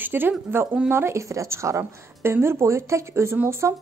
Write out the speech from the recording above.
Yetişdirim və onları efirə çıxarım. Ömür boyu tək özüm olsam.